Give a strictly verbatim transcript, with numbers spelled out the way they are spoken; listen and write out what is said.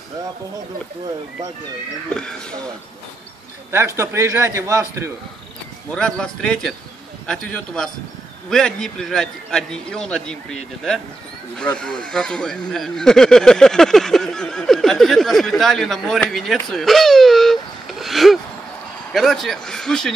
Да, походу, твой бак не будет доставать. Так что приезжайте в Австрию. Мурат вас встретит, отвезет вас. Вы одни приезжаете, одни, и он один приедет, да? С братвой. С братвой, да. Отвезет вас в Италию, на море, Венецию. Короче, скучно.